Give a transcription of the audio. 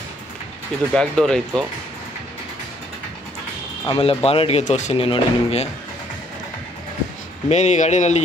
ಇದು back door ಆಯಿತು. ಆಮೇಲೆ ಬಾನೆಟ್ಗೆ ತೋರಿಸ್ತೀನಿ ನೋಡಿ ನಿಮಗೆ. ಮೇನ್ ಈ ಗಾಡಿನಲ್ಲಿ.